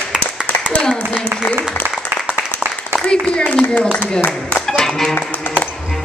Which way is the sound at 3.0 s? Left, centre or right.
Left.